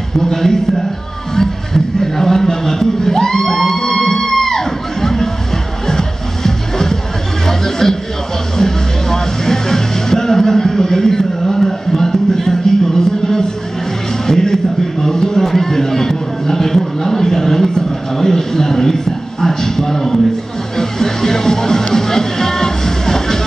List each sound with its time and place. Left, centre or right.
0.2 s a man's voice: centre
1.3 s music: centre
7.4 s a sound: centre
8.5 s music: centre
14.2 s a sound: centre
19.4 s a man's voice: centre
20.7 s music: centre